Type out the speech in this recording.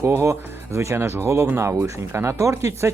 Кого, звичайно ж, головна вишенька на торті — це.